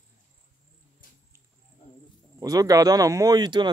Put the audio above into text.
Ozogarde na moi to na.